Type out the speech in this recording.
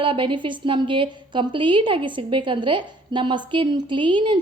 benefits ನಮಗೆ ಕಂಪ್ಲೀಟಾಗಿ ಸಿಗಬೇಕಂದ್ರೆ ನಮ್ಮ skin clean and